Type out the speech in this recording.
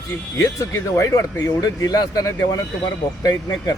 हे चुकीचं वाईट वाटतं. एवढं दिलं असताना देवानं तुम्हाला भोगता येत नाही.